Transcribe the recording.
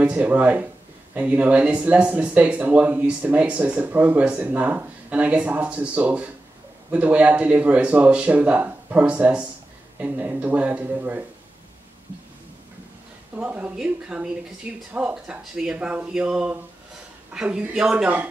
It right. And you know, and it's less mistakes than what he used to make, so it's a progress in that. And I guess I have to sort of, with the way I deliver it as well, show that process in the way I deliver it. And what about you, Carmina? Because you talked actually about how you're not